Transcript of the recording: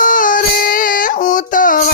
રે, હું તો.